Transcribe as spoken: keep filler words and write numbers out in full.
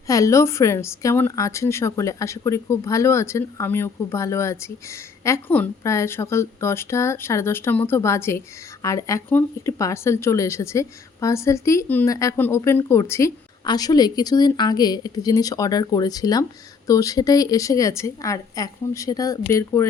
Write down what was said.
Hello friends, কেমন আছেন সকলে? আশা করি খুব ভালো আছেন। আমিও খুব ভালো আছি। এখন প্রায় সকাল দশটা সাড়ে দশটার মতো বাজে, আর এখন একটি পার্সেল চলে এসেছে। পার্সেলটি এখন ওপেন করছি। আসলে কিছুদিন আগে একটি জিনিস অর্ডার করেছিলাম, তো সেটাই এসে গেছে, আর এখন সেটা বের করে।